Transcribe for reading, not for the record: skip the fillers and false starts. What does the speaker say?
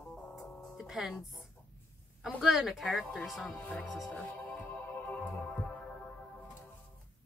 Depends. I'm good in the characters, sound effects and stuff.